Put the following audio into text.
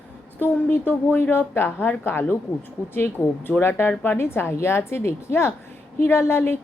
স্তম্ভিত ভৈরব তাহার কালো কুচকুচে গোঁফজোড়াটার পানে চাহিয়া আছে দেখিয়া হীরালাল।